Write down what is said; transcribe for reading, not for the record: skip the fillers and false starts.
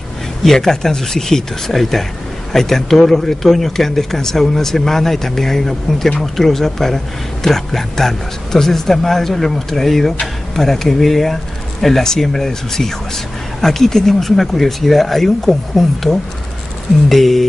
Y acá están sus hijitos, ahí está. Ahí están todos los retoños que han descansado una semana y también hay una opuntia monstruosa para trasplantarlos. Entonces esta madre lo hemos traído para que vea la siembra de sus hijos. Aquí tenemos una curiosidad, hay un conjunto de